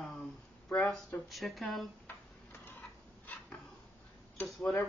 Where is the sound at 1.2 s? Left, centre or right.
Centre.